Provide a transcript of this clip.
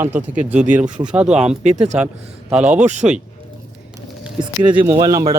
প্রান্ত থেকে যদি এরকম সুস্বাদু আম পেতে চান তাহলে অবশ্যই স্ক্রিনে যে মোবাইল নাম্বারটা।